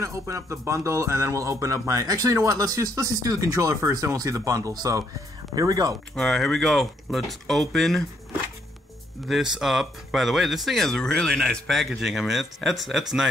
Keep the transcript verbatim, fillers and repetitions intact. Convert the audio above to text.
Gonna open up the bundle and then we'll open up my, actually, you know what, let's just let's just do the controller first, then we'll see the bundle. So here we go. All right, here we go. Let's open this up. By the way, this thing has really nice packaging. I mean, that's that's that's nice.